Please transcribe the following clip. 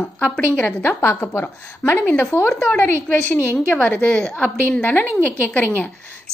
அப்படிங்கிறது தான் பார்க்க போகிறோம். மேடம், இந்த fourth order equation எங்கே வருது அப்படின்னு தானே நீங்கள் கேட்குறீங்க.